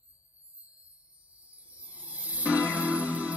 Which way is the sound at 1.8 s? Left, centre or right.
Right.